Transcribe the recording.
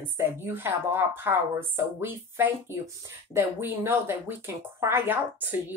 That you have all power. So we thank you that we know that we can cry out to you.